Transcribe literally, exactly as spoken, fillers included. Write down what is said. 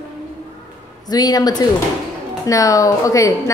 Duy number two. No. Okay.